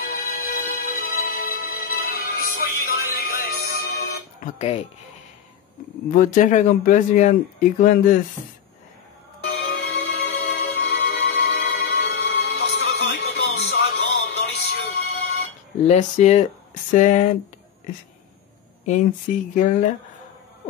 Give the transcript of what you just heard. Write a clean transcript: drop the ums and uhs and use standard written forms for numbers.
Soyez dans l'allégresse. Ok. Votre récompense vient grandes. Parce que votre récompense sera grande dans les cieux. Les cieux sont ainsi.